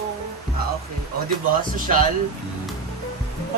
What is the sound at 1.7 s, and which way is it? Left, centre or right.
Speech, right.